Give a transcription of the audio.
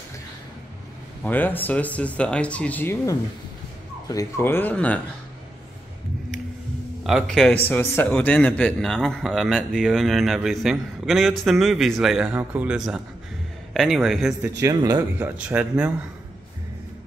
Oh yeah, so this is the ITG room. Pretty cool, isn't it? Okay, so we're settled in a bit now. I met the owner and everything. We're gonna go to the movies later. How cool is that? Anyway, here's the gym. Look, you got a treadmill.